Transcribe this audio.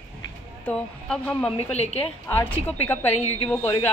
तो अब हम मम्मी को लेके आर्ची को पिकअप करेंगे क्योंकि वो कोरियोग्राफ।